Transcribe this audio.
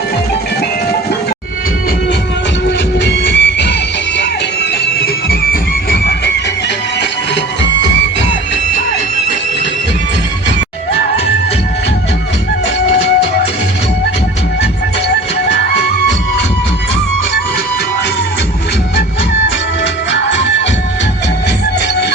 (no speech)